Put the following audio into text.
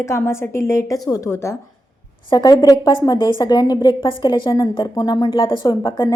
कामासाठी लेटच होत होता. सकाळी ब्रेकफास्टमध्ये सगळ्यांनी ब्रेकफास्ट केल्याच्या नंतर पुन्हा म्हटलं आता स्वयंपाक करण्यात.